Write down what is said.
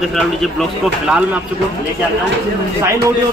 फिलहाल DJ blogs को। फिलहाल मैं आपको लेके आ गया हूँ साहिल ऑडियो।